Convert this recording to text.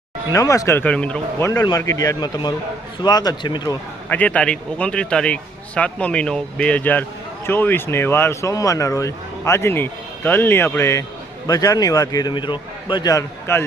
નમસ્કાર ખેડૂત મિત્રો, ગોંડલ માર્કેટ યાર્ડમાં તમારું સ્વાગત છે. મિત્રો, આજે તારીખ 29 તારીખ, સાતમો મહિનો 2024ને વાર સોમવારના રોજ આજની તલની આપણે બજારની વાત કરીએ તો મિત્રો, બજાર કાલ.